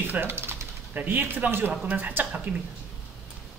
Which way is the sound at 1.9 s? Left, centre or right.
Right.